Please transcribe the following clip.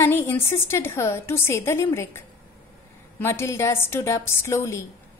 Nanny insisted her to say the limerick. Matilda stood up slowly.